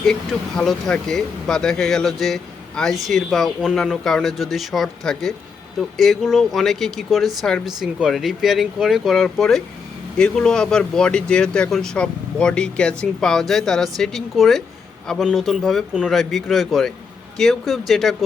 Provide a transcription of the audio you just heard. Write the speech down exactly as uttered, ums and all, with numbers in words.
একটু ভালো থাকে বা দেখা গেল যে আইসির বা অন্যান্য কারণে যদি শর্ট থাকে, তো এগুলো অনেকে কি করে সার্ভিসিং করে, রিপেয়ারিং করে, করার পরে এগুলো আবার বডি, যেহেতু এখন সব বডি ক্যাচিং পাওয়া যায়, তারা সেটিং করে আবার নতুনভাবে পুনরায় বিক্রয় করে। কেউ কেউ যেটা।